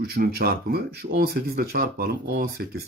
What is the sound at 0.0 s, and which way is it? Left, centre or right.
Speech, right.